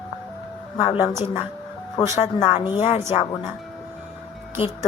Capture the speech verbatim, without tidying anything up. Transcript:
ভাবলাম যে না, প্রসাদ না নিয়ে আর যাব না। কীর্তন।